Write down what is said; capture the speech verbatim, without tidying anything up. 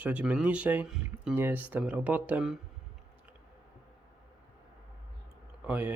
Przechodzimy niżej. Nie jestem robotem. Ojej.